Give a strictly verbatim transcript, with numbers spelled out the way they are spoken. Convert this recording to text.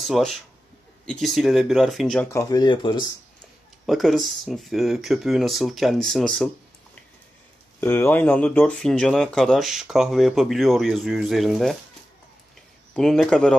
Var. İkisiyle de birer fincan kahve de yaparız. Bakarız köpüğü nasıl, kendisi nasıl. Aynı anda dört fincana kadar kahve yapabiliyor yazıyor üzerinde. Bunu ne kadar